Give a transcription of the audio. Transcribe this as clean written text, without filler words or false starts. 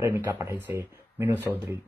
প্রেমিকা পাঠাইছে মিনু চৌধুরী।